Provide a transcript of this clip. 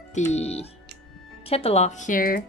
The catalog here.